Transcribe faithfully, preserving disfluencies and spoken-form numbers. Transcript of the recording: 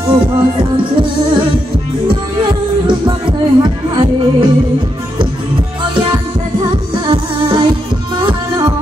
โอ้พอสามเชิญน้องยังบ่เคยหักใคร เอาอย่างแต่ทางอายมาหลอก